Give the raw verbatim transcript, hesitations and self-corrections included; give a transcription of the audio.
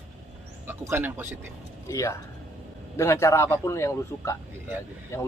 Lakukan yang positif. Iya. Dengan cara apapun yang lu suka gitu Iya. aja. Yang